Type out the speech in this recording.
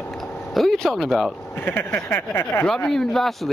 Who are you talking about? Robbie and Vasily.